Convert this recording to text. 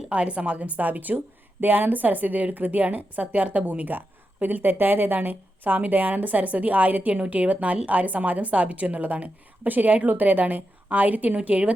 ആര്യസമാജം സ്ഥാപിച്ചു. ദയാനന്ദ സരസ്വതിയുടെ ഒരു കൃതിയാണ് സത്യാർത്ഥ ഭൂമിക. അപ്പോൾ ഇതിൽ തെറ്റായത് ഏതാണ്? സ്വാമി ദയാനന്ദ സരസ്വതി 1874 ആര്യസമാജം സ്ഥാപിച്ചു എന്നുള്ളതാണ്. അപ്പോൾ ശരിയായിട്ടുള്ള ഉത്തരം ഏതാണ്? 1870.